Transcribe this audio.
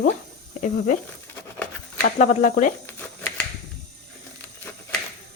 এভাবে পাতলা পাতলা করে।